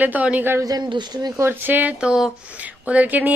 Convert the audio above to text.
তো অনিক আর উজান দুষ্টুমি করছে, তো ওদেরকে নিয়ে।